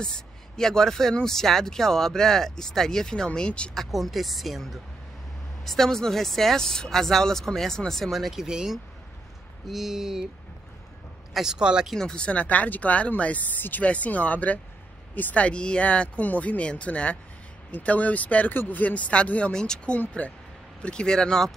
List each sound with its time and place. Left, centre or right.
0.0 s speech: centre
3.7 s speech: centre
11.3 s speech: centre
11.9 s speech: centre